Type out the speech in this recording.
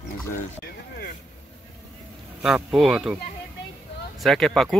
Tá porra, tu. Será que é pacu?